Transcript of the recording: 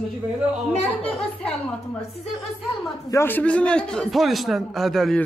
Mənim də öz təlimatım var. Sizə öz təlimatınız. Yaxşı, bizi niyə polislə hədələyirsiniz?